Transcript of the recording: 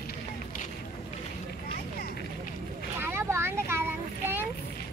చాలా బాగుంది కదా ఫ్రెండ్స్.